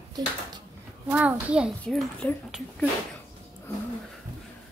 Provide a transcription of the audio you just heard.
Wow, he has.